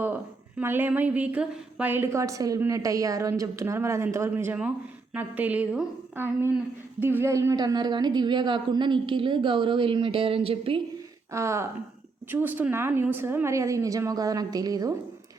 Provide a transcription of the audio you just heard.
మళ్ళీ ఏమో ఈ week wild cards eliminate అయ్యారు అని చెప్తున్నారు. మరి అది ఎంతవరకు నిజమో నాకు తెలీదు. I mean Divya eliminate అన్నారు కానీ దివ్య కాకుండా నిఖిల్, గౌరవ్ ఎలిమినేట్ అయ్యారని చెప్పి చూస్తున్నా న్యూస్. మరి అది నిజమో కాదో నాకు తెలీదు.